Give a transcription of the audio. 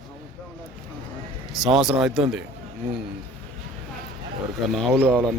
సంవత్సరం అవుతుంది. ఎవరికైనా ఆవులు కావాలన్నా.